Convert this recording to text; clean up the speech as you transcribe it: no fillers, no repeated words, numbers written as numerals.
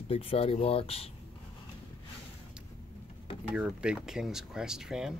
Big fatty box. You're a big King's Quest fan?